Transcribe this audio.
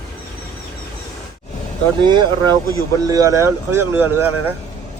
ตอนนี้เราก็อยู่บนเรือแล้วเขาเรียกเรือหรืออะไรนะ